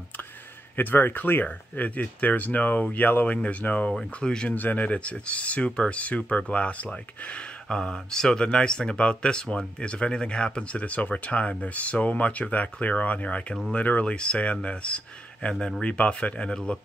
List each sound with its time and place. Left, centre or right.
0.7 s speech: left; by 4.5 s centre
4.5 s speech: left